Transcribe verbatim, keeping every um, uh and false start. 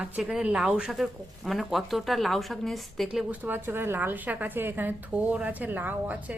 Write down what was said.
আচ্ছা, এখানে লাউ শাকের মানে কতটা লাউ শাক নিয়ে দেখলে বুঝতে পারছো। এখানে লাল শাক আছে, এখানে থোর আছে, লাউ আছে।